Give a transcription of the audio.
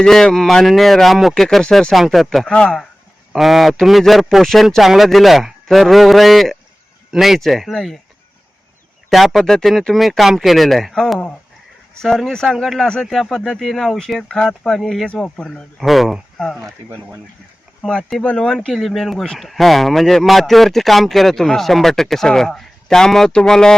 जे माननीय राम मोकेकर सर सांगतात, तुम्ही जर पोषण चांगलं दिलं तर रोगराई नाहीच आहे. नाही. त्या पद्धतीने तुम्ही काम केलेलं आहे. हो, सरनी सांगितलं असं त्या पद्धतीने औषध, खात, पाणी हेच वापरलं. हो. हा. माती बलवान केली मेन गोष्ट. हा, म्हणजे मातीवरती काम केलं तुम्ही 100% सगळं, त्यामुळे तुम्हाला.